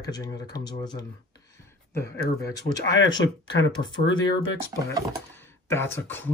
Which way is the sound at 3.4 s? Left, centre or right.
Left.